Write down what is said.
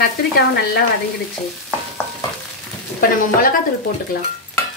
கத்திரிக்காயும் நல்லா வதங்கிடுச்சு. இப்போ நம்ம மிளகாத்தூள் போட்டுக்கலாம்.